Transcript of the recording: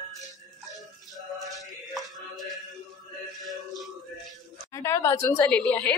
डाळ भाजून झालेली आहे.